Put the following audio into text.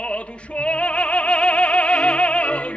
душою.